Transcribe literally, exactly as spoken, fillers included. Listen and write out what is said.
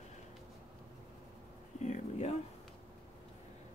Here we go.